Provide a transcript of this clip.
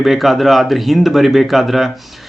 ಬರಿಬೇಕಾದ್ರೆ, ಅದ್ರ ಹಿಂದೆ ಬರಿಬೇಕಾದ್ರೆ.